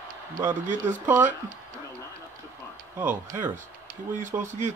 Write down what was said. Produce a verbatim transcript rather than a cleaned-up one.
About to get this punt. Oh, Harris, where you supposed to get?